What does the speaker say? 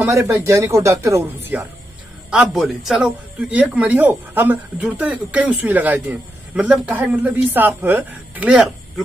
हमारे वैज्ञानिक और डॉक्टर और होशियार। आप बोले चलो तू एक मरी हो, हम जुड़ते कई सुई लगाए दिए, मतलब कहा मतलब ये साफ है, क्लियर।